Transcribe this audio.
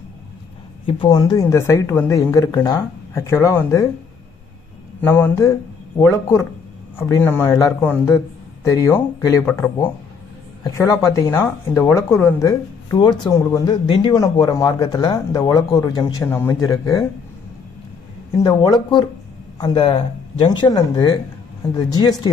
இப்போ வந்து இந்த சைட் வந்து எங்கே இருக்குன்னா, ஆக்சுவலாக வந்து நம்ம வந்து ஒலக்கூர் அப்படின்னு நம்ம எல்லாருக்கும் வந்து தெரியும், கேள்விப்பட்டிருப்போம். ஆக்சுவலாக பார்த்தீங்கன்னா இந்த ஒலக்கூர் வந்து டுவர்ட்ஸ் உங்களுக்கு வந்து திண்டிவனம் போகிற மார்க்கத்தில் இந்த ஒலக்கூர் ஜங்ஷன் அமைஞ்சிருக்கு. இந்த ஒலக்கூர் அந்த ஜங்ஷன்லேருந்து அந்த ஜிஎஸ்டி